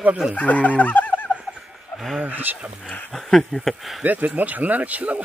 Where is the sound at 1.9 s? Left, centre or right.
Centre.